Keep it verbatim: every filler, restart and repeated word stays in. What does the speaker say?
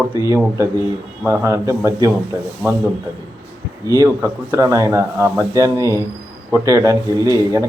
ఏముంటుంది మహా అంటే మద్యం ఉంటుంది, మందు ఉంటుంది. ఏ కకృతిరా నాయన ఆ మద్యాన్ని కొట్టేయడానికి వెళ్ళి వెనక.